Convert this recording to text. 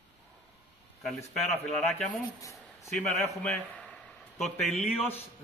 Καλησπέρα φιλαράκια μου. Σήμερα έχουμε το τελείως